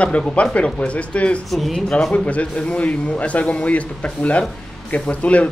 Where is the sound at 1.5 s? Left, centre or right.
Centre; by 5.5 s left.